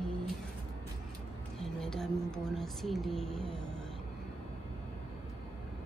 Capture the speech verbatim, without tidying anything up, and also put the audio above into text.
Ayan, may daming bunga ng sili. Ayan.